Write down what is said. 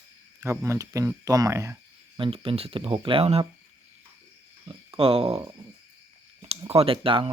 ครับมันจะเป็นตัวใหม่ มันจะเป็น step 6แล้วนะครับ ก็ ข้อแตกต่าง